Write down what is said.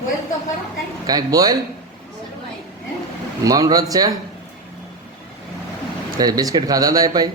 બોલ તો ખરો કઈ. કાંઈક બોલ. મૌન વ્રત છે. તે બિસ્કિટ ખાધા હતા ભાઈ?